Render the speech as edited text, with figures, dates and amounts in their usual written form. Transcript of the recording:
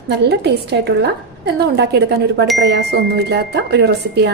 നല്ല ടേസ്റ്റ് ആയിട്ടുള്ള എന്നാൽ ഉണ്ടാക്കിയെടുക്കാൻ ഒരുപാട് പ്രയാസമൊന്നുമില്ലാത്ത ഒരു റെസിപ്പിയാണ്.